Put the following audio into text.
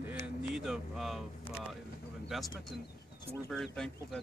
In need of investment, and so we're very thankful that.